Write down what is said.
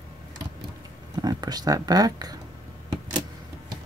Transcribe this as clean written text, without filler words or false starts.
I push that back.